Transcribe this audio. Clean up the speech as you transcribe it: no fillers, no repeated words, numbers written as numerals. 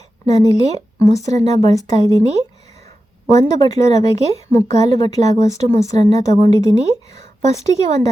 ನಾನಿಲ್ಲಿ ಮೊಸರನ್ನು ಬಳಸ್ತಾ ಇದ್ದೀನಿ. ಒಂದು ಬಟ್ಲು ರವೆಗೆ ಮುಕ್ಕಾಲು ಬಟ್ಲಾಗುವಷ್ಟು ಮೊಸರನ್ನ ತೊಗೊಂಡಿದ್ದೀನಿ. ಫಸ್ಟಿಗೆ ಒಂದು